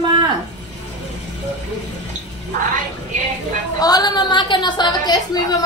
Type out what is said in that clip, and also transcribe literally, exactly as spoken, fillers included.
Mamá. Hola, mamá, que no sabe que es mi mamá.